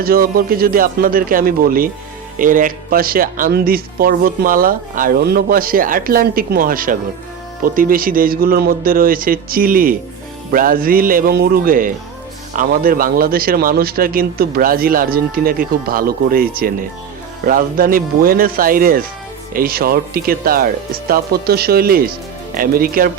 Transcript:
সম্পর্কে যদি আপনাদেরকে আমি বলি, এর এক পাশে আন্দিজ পর্বতমালা আর অন্য পাশে আটলান্টিক মহাসাগর। প্রতিবেশী দেশগুলোর মধ্যে রয়েছে চিলি, ব্রাজিল এবং উরুগুয়ে। আমাদের বাংলাদেশের মানুষরা কিন্তু ব্রাজিল, আর্জেন্টিনাকে খুব ভালো করেই চেনে। রাজধানী বুয়েনোস আইরেস, এই শহরটিকে তার স্থাপত্যশৈলী আমেরিকার।